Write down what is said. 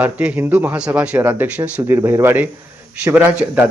भारतीय हिंदू महासभा शहराध्यक्ष सुधीर भैरवाडे, शिवराज.